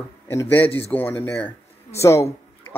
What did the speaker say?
And the veggies going in there. So.